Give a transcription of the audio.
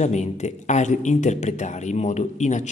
A interpretare in modo inaccettabile.